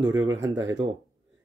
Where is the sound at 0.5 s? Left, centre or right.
Centre.